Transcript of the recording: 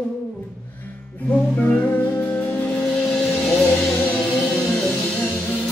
Woman.